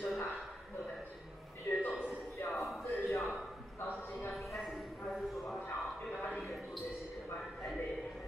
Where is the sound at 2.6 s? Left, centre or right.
Centre.